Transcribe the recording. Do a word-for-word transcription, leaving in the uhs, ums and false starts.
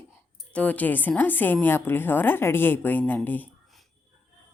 తో చేసిన సేమియా పులిహోర రెడీ అయిపోయిందండి.